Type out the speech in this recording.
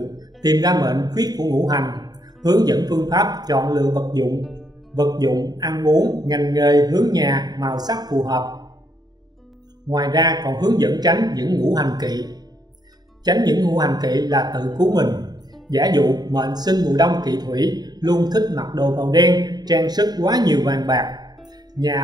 Tìm ra mệnh khuyết của ngũ hành, hướng dẫn phương pháp chọn lựa vật dụng, ăn uống, ngành nghề, hướng nhà, màu sắc phù hợp. Ngoài ra còn hướng dẫn tránh những ngũ hành kỵ. Tránh những ngũ hành kỵ là tự cứu mình. Giả dụ mệnh sinh mùa đông kỵ thủy, luôn thích mặc đồ màu đen, trang sức quá nhiều vàng bạc. Nhà.